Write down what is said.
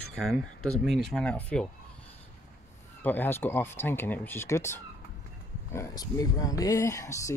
Can doesn't mean it's run out of fuel, but it has got half a tank in it, which is good. Let's move around here. Let's see.